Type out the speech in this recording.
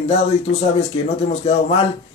Brindado y tú sabes que no te hemos quedado mal.